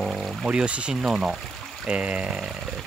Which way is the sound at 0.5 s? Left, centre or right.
Centre.